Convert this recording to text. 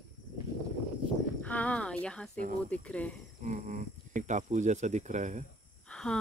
हाँ, यहाँ से वो दिख रहे हैं। एक टापू जैसा दिख रहा है। हाँ।